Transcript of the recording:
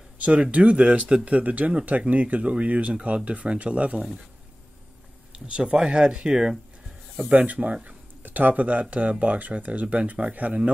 So to do this, the general technique is what we use and call differential leveling. So if I had here a benchmark, the top of that box right there is a benchmark, had a